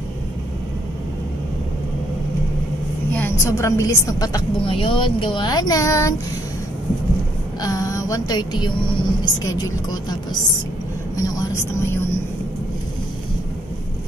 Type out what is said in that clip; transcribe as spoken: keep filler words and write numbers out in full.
Yan, sobrang bilis magpatakbo ngayon. Gawa ng uh, one thirty yung schedule ko. Tapos, anong oras na ngayon?